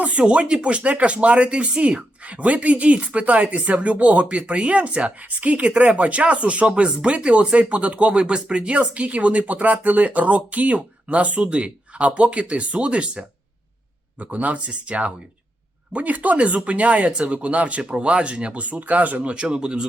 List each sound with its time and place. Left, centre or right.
0.0 s speech: right
14.2 s speech: right
19.2 s speech: right